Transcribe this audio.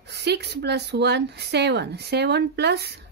6 plus 1 7, 7 plus